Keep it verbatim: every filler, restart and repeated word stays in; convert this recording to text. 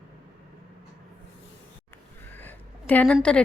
त्यानंतर.